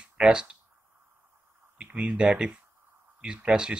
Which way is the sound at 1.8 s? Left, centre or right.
Right.